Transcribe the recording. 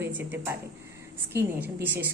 যেতে পারে স্কিনের বিশেষ।